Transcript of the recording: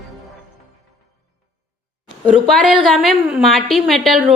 રૂપારેલ ગામે માટી મેટલ.